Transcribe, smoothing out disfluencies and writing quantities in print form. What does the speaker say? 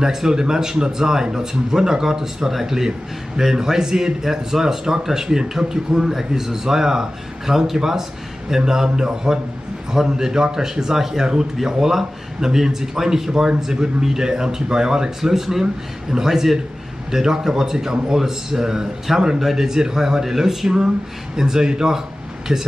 Ekj sull de Menschen daut sajen, daut es een Wunda Gottes, daut ekj läw. Wiels hee säd, see aus Doktasch wieren toopjekomen, ekj wia soo sea krank jewast. Un dan hauden de Doktasch jesajcht, äa Rot wia aula. Dan wieren see sikj eenich jeworden, see wudden mie de Antibiotics loosnämen. Un hee säd, de Dokta, waut sikj om aules kjemmren deed, dee säd, hee haud dee loosjenomen. Un soo jedocht, que se